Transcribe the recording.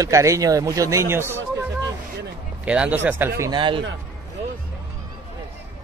El cariño de muchos niños, quedándose hasta el final.